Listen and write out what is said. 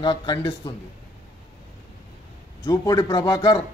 ఖండిస్తుంది. Jupudi Prabhakar.